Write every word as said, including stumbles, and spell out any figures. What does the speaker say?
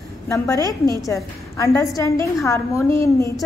Number एक, nature. Understanding harmony in nature.